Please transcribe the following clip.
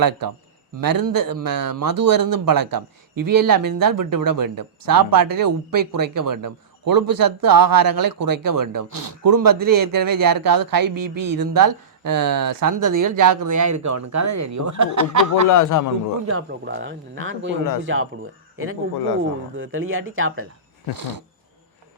பழக்கம், மது அருந்தும் பழக்கம், இவையெல்லாம் இருந்தால் விட்டுவிட வேண்டும். சாப்பாட்டிலே உப்பை குறைக்க வேண்டும். கொழுப்பு சத்து ஆகாரங்களை குறைக்க வேண்டும். குடும்பத்திலே ஏற்கனவே யாருக்காவது ஹை பிபி இருந்தால் சந்ததிகள் ஜாக்கிரதையாக இருக்க வேண்டும். கதை தெரியும். உப்பு பொருளா சாமான். உப்பும் சாப்பிடக்கூடாது. நான் கொஞ்சம் உப்பு சாப்பிடுவேன். எனக்கு உப்பு தெளியாட்டி சாப்பிடலாம்.